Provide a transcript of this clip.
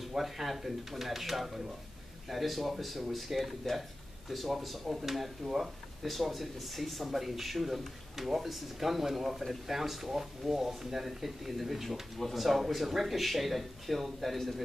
What happened when that shot went off. Now, this officer was scared to death. This officer opened that door. This officer didn't see somebody and shoot him. The officer's gun went off and it bounced off walls and then it hit the individual. So it was a ricochet that killed that individual.